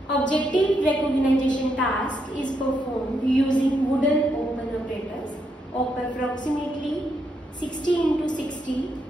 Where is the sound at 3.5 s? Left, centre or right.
Centre.